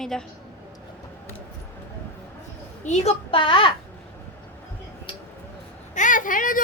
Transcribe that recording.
이것 봐. 아, 살려줘.